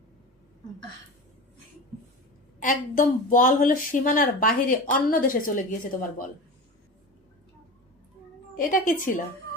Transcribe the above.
একদম বল হলো সীমানার বাহিরে, অন্য দেশে চলে গিয়েছে তোমার বল। এটা কি ছিল?